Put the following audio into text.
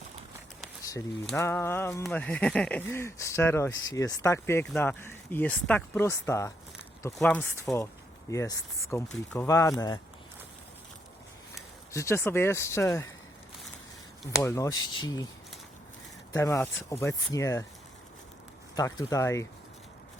Czyli nam szczerość jest tak piękna i jest tak prosta, to kłamstwo jest skomplikowane. Życzę sobie jeszcze wolności. Temat obecnie tak tutaj.